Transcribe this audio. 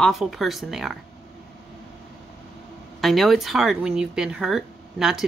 Awful person they are. I know it's hard when you've been hurt not to